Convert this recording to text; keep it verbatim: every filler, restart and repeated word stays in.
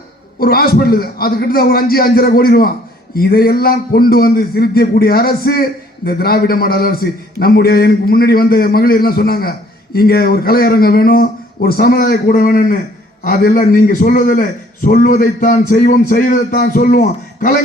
ஒரு ஹாஸ்பிட்டல், அது கிட்ட ஒரு அஞ்சு அஞ்சரை கோடி ரூபா. இதையெல்லாம் கொண்டு வந்து திருத்தக்கூடிய அரசு இந்த திராவிட மாடல் அரசு. நம்முடைய எனக்கு முன்னாடி வந்த மகளிர்லாம் சொன்னாங்க, இங்கே ஒரு கலையரங்கம் வேணும், ஒரு சமுதாய கூடம் வேணும்னு. அதெல்லாம் நீங்கள் சொல்வதில்லை, சொல்வதைத்தான் செய்வோம், செய்வதைத்தான் சொல்லுவோம். கலை.